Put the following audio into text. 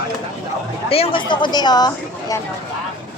Ito yung gusto ko di, oh. Yan, oh.